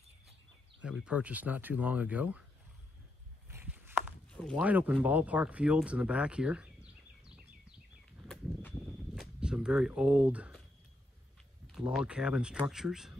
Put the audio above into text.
that we purchased not too long ago. But wide open ballpark fields in the back here. Some very old log cabin structures.